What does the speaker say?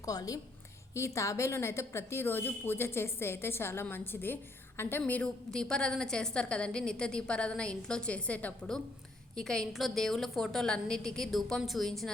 ఈ తాబేలునైతే ప్రతిరోజు పూజ చేస్తే అయితే చాలా మంచిది. అంటే మీరు దీపారాధన చేస్తారు కదండి, నిత్య దీపారాధన ఇంట్లో చేసేటప్పుడు ఇక ఇంట్లో దేవుళ్ళ ఫోటోలన్నిటికీ ధూపం చూయించిన.